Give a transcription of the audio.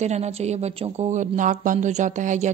रहना चाहिए बच्चों को, नाक बंद हो जाता है या।